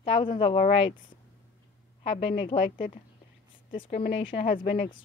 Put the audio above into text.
Thousands of our rights have been neglected. Discrimination has been